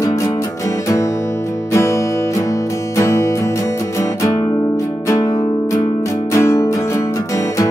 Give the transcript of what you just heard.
(no speech)